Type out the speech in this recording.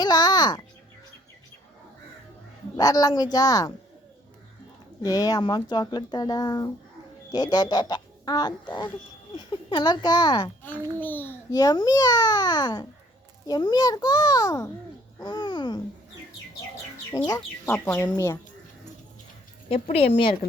தமிழா? வேறு லாங்குவேஜா? ஏ, அம்மாவுக்கு சாக்லேட் தாடா. கேட்டே ஆத்தாடி, நல்லா இருக்கா? எம்மியா? எம்மியா இருக்கும். ம், எங்க பார்ப்போம் எம்மியா எப்படி எம்மியா இருக்கு.